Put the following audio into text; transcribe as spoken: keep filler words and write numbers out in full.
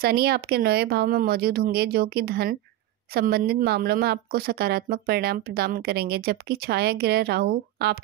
शनि आपके नौवें भाव में मौजूद होंगे, जो कि धन संबंधित मामलों में आपको सकारात्मक परिणाम प्रदान करेंगे, जबकि छाया ग्रह राहु आपके।